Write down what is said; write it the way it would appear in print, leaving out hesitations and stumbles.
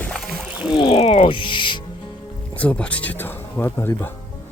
Oś! Zobaczcie to, ładna ryba.